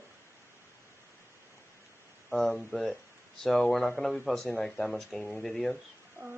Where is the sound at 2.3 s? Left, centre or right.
Centre.